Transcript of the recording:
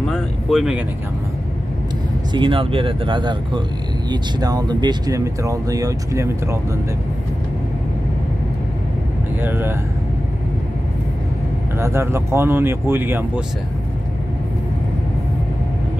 Qo'ymagan ekanman. Signal beradi radar yetishidan oldin 5 kilometr oldin yo 3 kilometr oldin deb. Agar radarlar qonuniy qo'yilgan bo'lsa.